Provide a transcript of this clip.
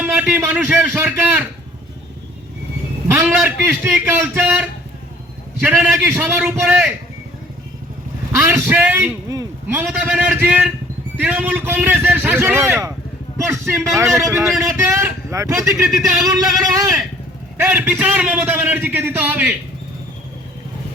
মাটি মানুষের সরকার, বাংলার কৃষ্টি কালচার সেটা নাকি সবার উপরে। আর সেই মমতা ব্যানার্জির তৃণমূল কংগ্রেসের শাসনে পশ্চিম বাংলায় রবীন্দ্রনাথের প্রতিকৃতিতে আগুন লাগানো হয়। এর বিচার মমতা ব্যানার্জিকে দিতে হবে।